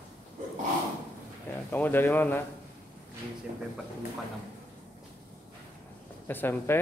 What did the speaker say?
Ya, kamu dari mana? Di SMP 40 Panam. SMP?